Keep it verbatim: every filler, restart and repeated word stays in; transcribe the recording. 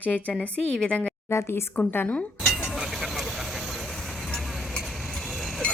చేయొచ్చు అనేసి ఈ విధంగా ఇలా తీసుకుంటాను.